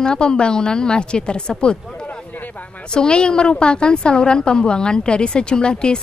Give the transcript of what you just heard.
Pembangunan masjid tersebut. Sungai yang merupakan saluran pembuangan dari sejumlah desa.